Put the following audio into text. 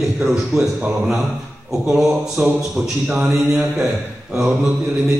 Těch kroužků je spalovna. Okolo jsou spočítány nějaké hodnoty limity.